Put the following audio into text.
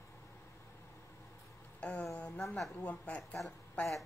น้ำหนักรวม8